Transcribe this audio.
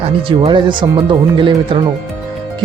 आणि जिव्हाळ्याचे संबंध होऊन गेले मित्रांनो. की.